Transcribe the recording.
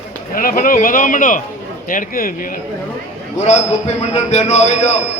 ફટાફટ ઉભા થવા માંડો. હેડ કે. ગોરાજ ગોપી મંડળ બહેનો આવી જાઓ.